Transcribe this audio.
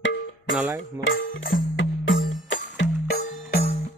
নালাগে।